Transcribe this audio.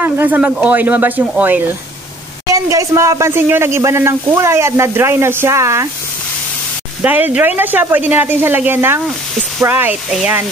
Hanggang sa mag-oil, lumabas yung oil. Ayan guys, mapapansin nyo, nag-iba na ng kulay at na-dry na siya. Dahil dry na siya, pwede na natin siya lagyan ng Sprite. Ayan.